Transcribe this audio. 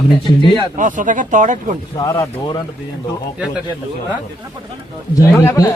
గమనించండి. సుధాకర్ తోడెట్టుకోండి. సార్, ఆ డోర్ అంటే తీయండి. జాగ్రత్త.